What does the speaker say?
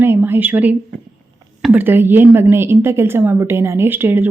ಮಹೇಶ್ವರಿ ಬರ್ತಾರೆ. ಏನು ಮಗನೇ, ಇಂಥ ಕೆಲಸ ಮಾಡಿಬಿಟ್ಟೆ, ನಾನು ಎಷ್ಟು ಹೇಳಿದ್ರು.